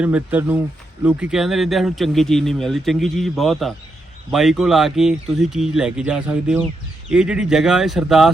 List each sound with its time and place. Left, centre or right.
0.0 s speech: centre